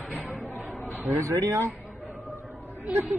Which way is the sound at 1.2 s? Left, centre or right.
Right.